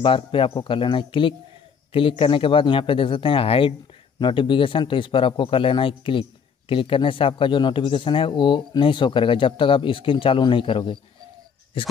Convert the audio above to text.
बार पे आपको कर लेना है क्लिक। क्लिक करने के बाद यहाँ पे देख सकते हैं हाइड नोटिफिकेशन, तो इस पर आपको कर लेना है क्लिक। क्लिक करने से आपका जो नोटिफिकेशन है वो नहीं शो करेगा जब तक आप स्क्रीन चालू नहीं करोगे। इसके।